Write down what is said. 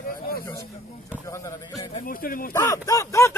もう一人もう一人。